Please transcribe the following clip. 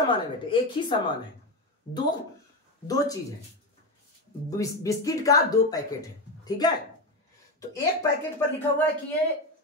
सामान है बेटे, एक ही सामान है, दो चीज है, बिस्किट का दो पैकेट है, ठीक है। तो एक पैकेट पर लिखा हुआ है कि ये